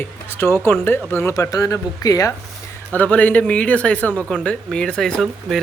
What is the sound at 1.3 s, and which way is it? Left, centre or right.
Speech, left.